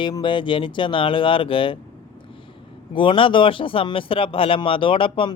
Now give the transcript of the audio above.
മുമ്പേ ജനിച്ച നാളുകാർക്ക് ഗുണദോഷ സമ്മിശ്ര ഫലം, അതോടൊപ്പം.